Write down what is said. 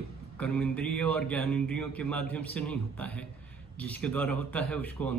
कर्मेंद्रिय और ज्ञानेंद्रियों के माध्यम से नहीं होता है, जिसके द्वारा होता है उसको।